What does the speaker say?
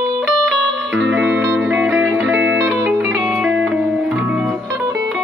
(no speech)